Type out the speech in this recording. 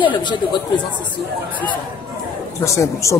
Quel est l'objet de votre présence ici ce soir? Très simple. Nous sommes